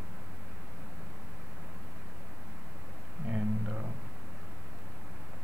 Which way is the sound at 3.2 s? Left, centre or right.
Centre.